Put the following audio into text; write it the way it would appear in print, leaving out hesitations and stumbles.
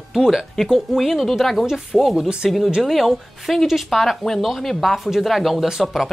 Altura, e com o hino do dragão de fogo do signo de Leão, Feng dispara um enorme bafo de dragão da sua própria.